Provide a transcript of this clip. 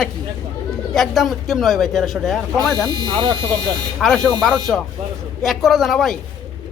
নাকি একদম কেমন হয় ভাই 1300 টাকা? আর কমাই দেন। আরো 100 কম দেন। 250 কম, 1200। 1200। এক করা জানা ভাই।